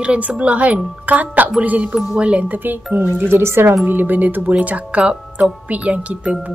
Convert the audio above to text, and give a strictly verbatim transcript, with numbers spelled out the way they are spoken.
Jiran sebelah kan. Katak boleh jadi perbualan. Tapi hmm, dia jadi seram bila benda tu boleh cakap topik yang kita.